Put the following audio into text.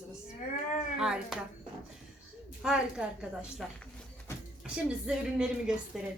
Harika. Harika arkadaşlar. Şimdi size ürünlerimi gösterelim.